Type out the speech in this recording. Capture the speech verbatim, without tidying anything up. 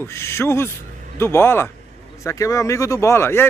Churros do Bola. Esse aqui é meu amigo do Bola. E aí,